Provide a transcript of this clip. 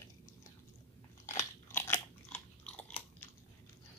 (no speech)